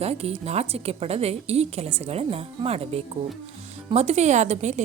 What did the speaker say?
ಹಾಗಾಗಿ ನಾಚಿಕೆ ಪಡದೆ ಈ ಕೆಲಸಗಳನ್ನು ಮಾಡಬೇಕು. ಮದುವೆಯಾದ ಮೇಲೆ.